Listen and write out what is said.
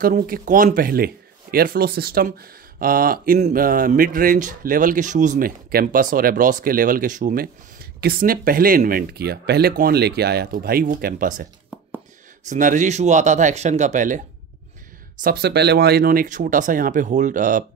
करूं कि कौन पहले air flow system in mid range level के शूज़ में, कैंपस और एब्रॉस के लेवल के शू में किसने पहले इन्वेंट किया, पहले कौन लेके आया, तो भाई वो कैंपस है। सिनर्जी शू आता था एक्शन का पहले, सबसे पहले वहाँ इन्होंने एक छोटा सा यहाँ पे होल।